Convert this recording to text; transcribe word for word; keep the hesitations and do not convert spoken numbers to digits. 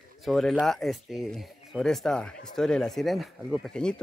Sobre la, este, sobre esta historia de la sirena, algo pequeñito.